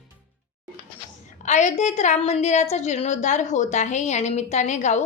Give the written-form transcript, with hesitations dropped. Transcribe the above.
अयोध्येत राम मंदिराचा जीर्णोद्धार होत आहे. या निमित्ताने गाव.